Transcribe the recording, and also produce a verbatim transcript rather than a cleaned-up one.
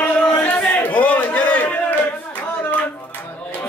Paulie, get in.